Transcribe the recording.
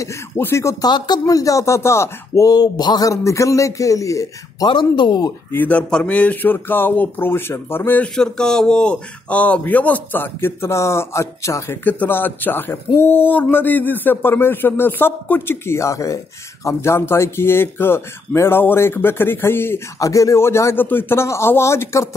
उसी को ताकत मिल जाता था वो बाहर निकलने के लिए। परंतु इधर परमेश्वर का वो प्रोविजन, परमेश्वर का वो व्यवस्था कितना अच्छा है, कितना अच्छा है। पूर्ण रीति से परमेश्वर ने सब कुछ किया है। हम जानता है कि एक मेढ़ा और एक बकरी कहीं अकेले हो जाएगा तो इतना आवाज करता।